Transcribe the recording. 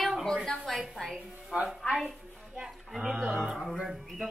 Yung code ng wifi. Ay, yeah. Andito.